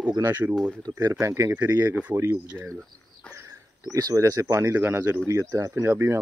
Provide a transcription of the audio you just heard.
उगना शुरू हो जाए तो फिर फेंकेंगे, फिर ये है कि फौरी उग जाएगा। तो इस वजह से पानी लगाना ज़रूरी होता है। पंजाबी में।